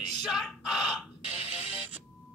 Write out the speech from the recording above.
Shut up!